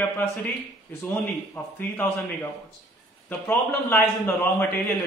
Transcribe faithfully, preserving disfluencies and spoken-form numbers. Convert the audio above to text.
Capacity is only of three thousand megawatts. The problem lies in the raw material.